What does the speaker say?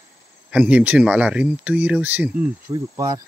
Han hnim chin mah la rim tui reuh sin. Hrui duk par.